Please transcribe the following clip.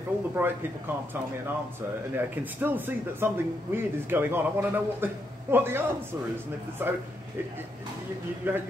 If all the bright people can't tell me an answer, and I can still see that something weird is going on, I want to know what the answer is. And if so, you